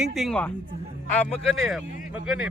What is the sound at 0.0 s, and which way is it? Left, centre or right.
A man's voice, centre.